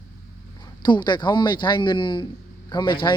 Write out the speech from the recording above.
ถูกแต่เขาไม่ใช้เงินเขาไม่ใช้